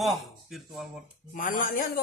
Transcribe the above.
Wah, virtual world. Mana nian kau?